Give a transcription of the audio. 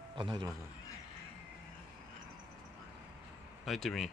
あ、泣いてます。泣いてみ。